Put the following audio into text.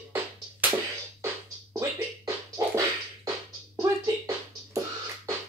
Whip it. Twist it.